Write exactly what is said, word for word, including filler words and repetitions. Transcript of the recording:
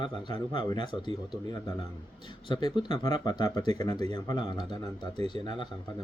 สังฆานุภาเวนะโสติโหตุนิรันตรังสพเพพุทธาภรปตาปเจกนันตยังพระลังอรหันตนันตเตเชนะละขังพัน